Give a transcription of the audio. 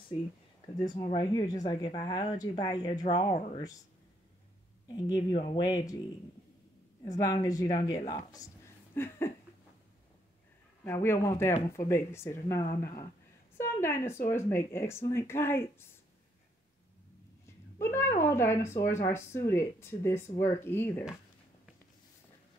See, because this one right here is just like if I held you by your drawers and give you a wedgie, as long as you don't get lost. Now, we don't want that one for babysitter. No, no. Some dinosaurs make excellent kites. But not all dinosaurs are suited to this work either.